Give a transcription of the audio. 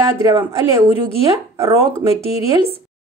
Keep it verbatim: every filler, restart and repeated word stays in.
ദ്രവം അല്ലെ, ഉരുകിയ rock materials.